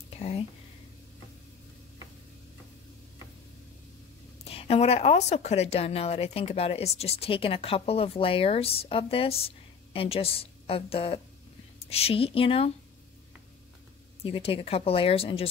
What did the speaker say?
Okay. And what I also could have done, now that I think about it, is just taken a couple of layers of this and just of the sheet, you know. You could take a couple layers and just